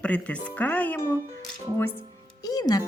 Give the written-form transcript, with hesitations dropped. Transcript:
Притискаємо ось і